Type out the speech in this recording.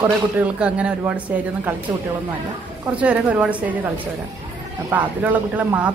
കുറേ കുട്ടികൾക്ക് അങ്ങനെ ഒരുപാട് സ്റ്റേജൊന്നും കളിച്ച കുട്ടികളൊന്നും അല്ല, കുറച്ച് പേരൊക്കെ ഒരുപാട് സ്റ്റേജ് കളിച്ചവരാണ്. അപ്പോൾ അതിലുള്ള കുട്ടികളെ മാത്രം.